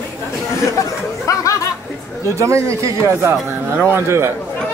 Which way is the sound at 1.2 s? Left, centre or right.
Left.